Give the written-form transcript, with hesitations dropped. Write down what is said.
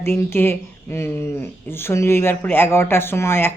দিনকে শনি রবিবার করে 11টার সময়।